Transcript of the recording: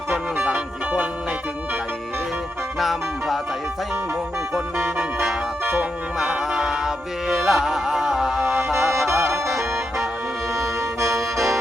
คนหวังสิคนให้ถึงใจ นำผ้าไตรใส่มงคล ฝากส่งมาเวลานี้